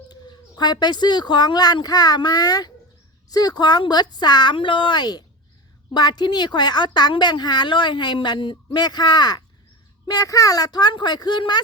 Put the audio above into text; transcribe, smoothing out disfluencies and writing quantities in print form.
ข่อยไปซื้อของร้านค้ามา ซื้อของเบิด300 บาทที่นี่ข่อยเอาตังค์แบ่ง500ให้มันแม่ค้า แม่ค้าละทอนข่อยคืนมา